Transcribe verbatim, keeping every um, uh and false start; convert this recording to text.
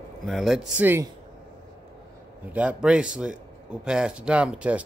Now let's see if that bracelet will pass the diamond test.